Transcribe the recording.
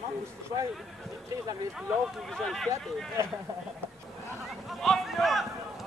Markus, ich weiß, die Trainingslager ist gelaufen wie so ein Pferd, ey.